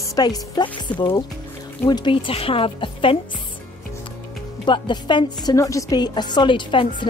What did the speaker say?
Space flexible would be to have a fence, but the fence to not just be a solid fence and